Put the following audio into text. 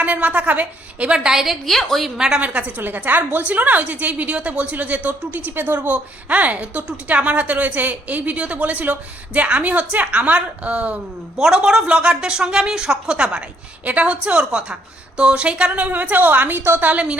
কানের মাথা খাবে। এবার ডাইরেক্ট গিয়ে ওই ম্যাডামের কাছে চলে গেছে। আর বলছিল না ওই যে যেই ভিডিওতে বলছিল যে তোর টুটি চিপে ধরবো, হ্যাঁ তোর টুটিটা আমার হাতে রয়েছে, এই ভিডিওতে বলেছিল যে আমি হচ্ছে আমার বড় বড় ব্লগারদের সঙ্গে আমি সখ্যতা বাড়াই, এটা হচ্ছে ওর কথা। তো সেই কারণে ভেবেছে ও আমি তো তাহলে মিনা।